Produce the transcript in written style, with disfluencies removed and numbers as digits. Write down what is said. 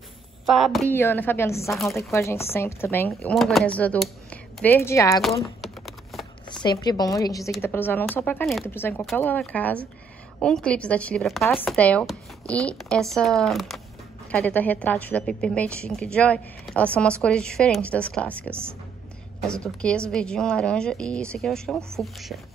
Fabiana Cissarrão tá aqui com a gente sempre também. Um organizador verde água. Sempre bom, gente. Isso aqui dá pra usar não só pra caneta, pra usar em qualquer lugar da casa. Um clips da Tilibra Pastel. E essa caneta retrátil da Papermate Ink Joy. Elas são umas cores diferentes das clássicas. Mas o turquesa, o verdinho, laranja. E isso aqui eu acho que é um fúcsia.